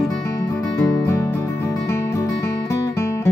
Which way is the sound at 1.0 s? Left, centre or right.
Left.